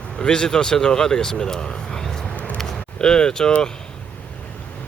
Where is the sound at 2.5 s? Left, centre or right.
Centre.